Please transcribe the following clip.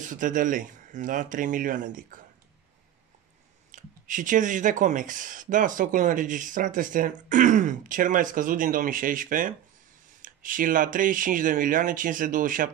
De lei, da? 3 milioane, adică. Și ce zici de Comex? Da, stocul înregistrat este cel mai scăzut din 2016 și la 35 de milioane 527.